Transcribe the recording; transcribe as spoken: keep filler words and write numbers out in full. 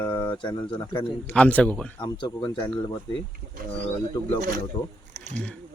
चॅनलचं नाव काय नेमकं? आमचं कोकण. आमचं कोकण चॅनलवरती यूट्यूब ब्लॉग बनवतो.